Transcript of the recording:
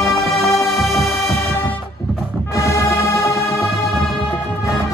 (no speech)